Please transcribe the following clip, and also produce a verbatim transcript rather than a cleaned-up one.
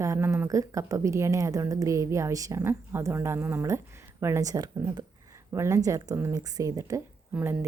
കാരണം നമുക്ക് കപ്പ ബിരിയാണി ആയതുകൊണ്ട് ഗ്രേവി ആവശ്യമാണ്. അതുകൊണ്ടാണ് നമ്മൾ വെള്ളം ചേർക്കുന്നത്. വെള്ളം ചേർത്തൊന്ന് മിക്സ് ചെയ്തിട്ട് നമ്മളെന്ത്